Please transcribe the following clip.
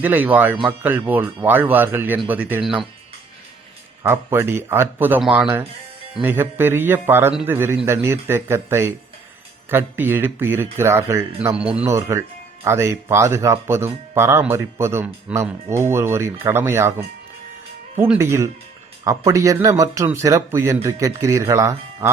மிதிலை வாழ் மக்கள் போல் வாழ்வார்கள் என்பது திண்ணம். அப்படி அற்புதமான மிகப்பெரிய பரந்து விரிந்த நீர்த்தேக்கத்தை கட்டி எழுப்பி இருக்கிறார்கள் நம் முன்னோர்கள். அதை பாதுகாப்பதும் பராமரிப்பதும் நம் ஒவ்வொருவரின் கடமையாகும். பூண்டியில் அப்படி என்ன மற்றும் சிறப்பு என்று கேட்கிறீர்களா?